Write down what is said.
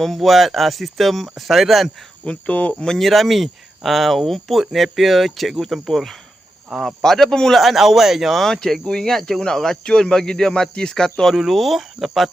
Membuat sistem saliran untuk menyirami rumput napier Cikgu Tempur. Pada permulaan awalnya, cikgu ingat cikgu nak racun bagi dia mati sekata dulu. Lepas